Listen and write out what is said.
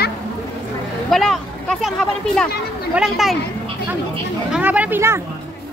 Wala. Kasi ang haba ng pila. Walang time. Ang haba ng pila.